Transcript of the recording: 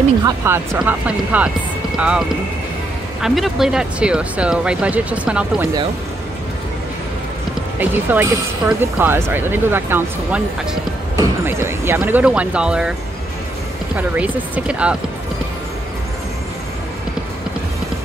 Flaming Hot Pots or Hot Flaming Pots. I'm gonna play that too. So my budget just went out the window. I do feel like it's for a good cause. All right, let me go back down to one. Actually, what am I doing? Yeah, I'm gonna go to $1. Try to raise this ticket up.